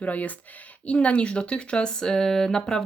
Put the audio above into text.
Która jest inna niż dotychczas. Naprawdę.